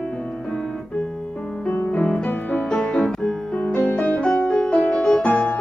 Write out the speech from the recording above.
(no speech)